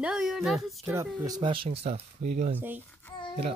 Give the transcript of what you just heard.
No, you're not Here, get up. You're smashing stuff. What are you doing? See? Get up.